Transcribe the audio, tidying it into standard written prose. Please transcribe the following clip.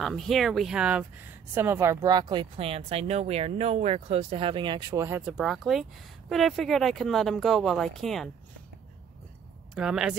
Here we have some of our broccoli plants. I know we are nowhere close to having actual heads of broccoli, but I figured I can let them go while I can. As